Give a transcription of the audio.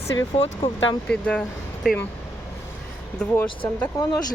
Собі фотку там під тим дворцем. Так воно ж.